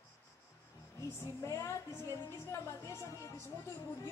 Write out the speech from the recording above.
Η σημαία της Γενικής Γραμματείας Αθλητισμού του Υπουργείου.